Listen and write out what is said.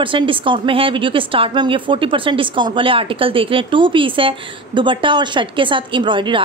Discount में है। Video के स्टार्ट में हम ये 40% डिस्काउंट वाले आर्टिकल देख रहे हैं। 2 पीस है, दुपट्टा और शर्ट के साथ एम्ब्रॉयडर्ड।